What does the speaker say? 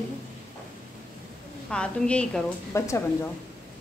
हाँ तुम यही करो, बच्चा बन जाओ।